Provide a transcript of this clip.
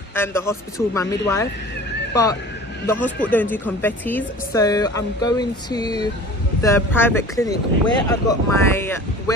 The hospital, my midwife, but the hospital don't do confettis, so I'm going to the private clinic where I got my,